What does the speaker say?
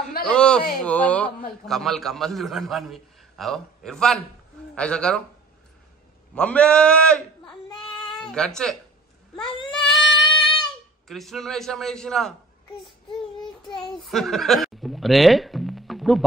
ఓహో, కమ్మలు కమ్మలు చూడండి వాడిని. అవో ఇర్ఫాన్ ఐసా కరో. మమ్మీ గచ్చే కృష్ణుని వేషం వేసిన. రే నువ్వు.